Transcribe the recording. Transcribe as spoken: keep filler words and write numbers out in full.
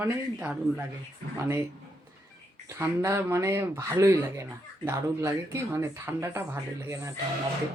মানেই দারুণ লাগে, মানে ঠান্ডা মানে ভালোই লাগে না, দারুণ লাগে কি মানে ঠান্ডাটা ভালোই লাগে না ঠান্ডাতে।